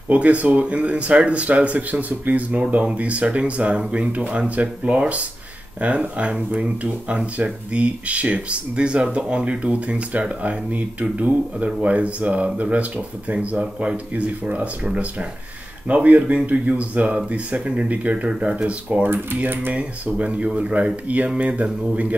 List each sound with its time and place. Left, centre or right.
0.1 s speech: right
19.0 s speech: right
19.7 s speech: right